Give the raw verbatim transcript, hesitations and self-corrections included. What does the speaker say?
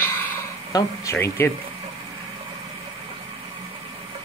Don't drink it.